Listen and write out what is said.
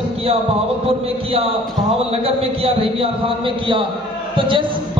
किया, बहावलपुर में किया, बहावल नगर में किया, रहीम यार खान में किया। तो जिस